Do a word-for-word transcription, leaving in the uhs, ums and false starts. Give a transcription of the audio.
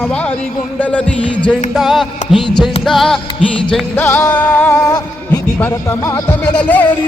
వారి గుండెలది ఈ జెండా, ఈ జెండా, ఈ జెండా. ఇది భరతమాత మెడలోని.